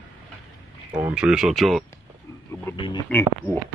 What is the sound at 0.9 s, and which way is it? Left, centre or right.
Speech, centre.